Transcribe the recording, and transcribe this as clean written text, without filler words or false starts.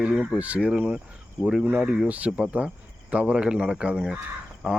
போய் சேருன்னு ஒரு வினாடி யோசித்து பார்த்தா தவறுகள் நடக்காதுங்க.